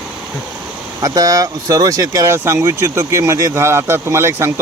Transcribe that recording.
आता सर्व शेतकऱ्याला सांगू इच्छितो की म्हणजे आता तुम्हाला एक सांगतो.